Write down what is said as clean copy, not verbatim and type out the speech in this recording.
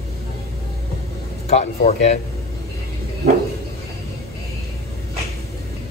Caught in 4K.